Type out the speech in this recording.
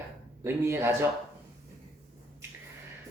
의미에 가죠?